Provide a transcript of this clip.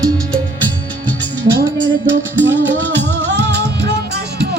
মনের দুঃখ প্রকাশ।